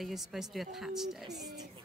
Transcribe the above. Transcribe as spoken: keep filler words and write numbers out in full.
You're supposed to do a patch test.